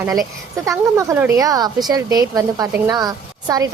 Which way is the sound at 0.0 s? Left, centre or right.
Centre.